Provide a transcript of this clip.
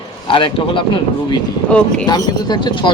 আর একটা হলো আপনার রুবি দিয়ে। ওকে। দাম কিন্তু থাকছে।